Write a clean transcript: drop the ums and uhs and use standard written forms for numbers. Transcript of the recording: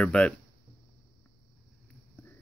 But.